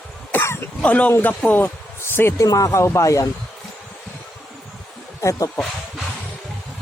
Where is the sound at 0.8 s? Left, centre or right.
Centre.